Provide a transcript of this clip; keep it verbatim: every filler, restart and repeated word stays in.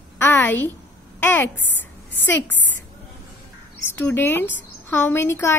I X six. Students, how many cards?